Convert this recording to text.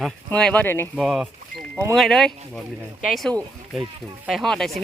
เมื่อยบ่เดี๋ยวนี้ บ่ บ่เมื่อยเลย บ่มี ใจสู้ ใจสู้ ไปฮอดได้สิ